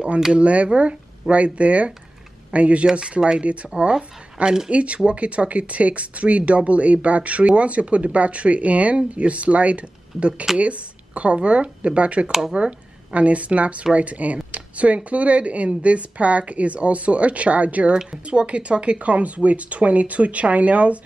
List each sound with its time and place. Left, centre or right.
0.3 s speech: right
2.9 s speech: right
12.3 s speech: centre
12.5 s speech: right